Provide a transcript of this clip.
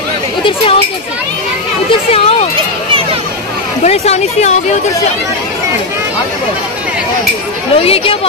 उधर से आओ, उधर से, उधर से आओ, बड़े आसानी से आओगे उधर से। लो ये क्या।